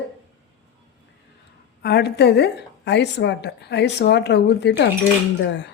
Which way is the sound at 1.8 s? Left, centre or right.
Left.